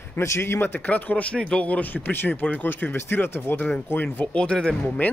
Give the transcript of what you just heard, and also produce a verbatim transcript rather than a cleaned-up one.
Значи, имате краткорочни и долгорочни причини поради кои што инвестирате во одреден коин во одреден момент.